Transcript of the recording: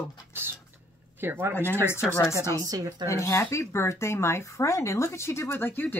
Here, why don't we trade for a second? I'll see if there's... And happy birthday, my friend. And look what she did with, like you did.